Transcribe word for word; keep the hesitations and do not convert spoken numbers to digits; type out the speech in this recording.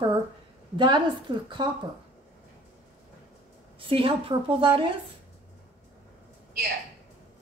That is the copper. See how purple that is? Yeah.